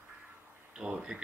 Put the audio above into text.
तो एक।